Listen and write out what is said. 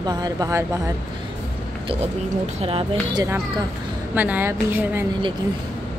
बाहर बाहर बाहर। तो अभी मूड ख़राब है जनाब का, मनाया भी है मैंने लेकिन।